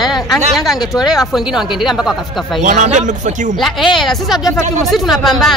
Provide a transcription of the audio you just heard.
Yanga angetolewa afu wengine wangeendelea mpaka wakafika fainali. Wanaambia mmekufa kiume. La sisi hatujafa kiume, sisi tunapambana.